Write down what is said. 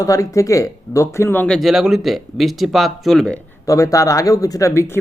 তারিখ থেকে দক্ষিণবঙ্গের জেলাগুলিতে বৃষ্টিপাত চলবে, তবে তার আগেও কিছুটা বিক্ষিপ্ত।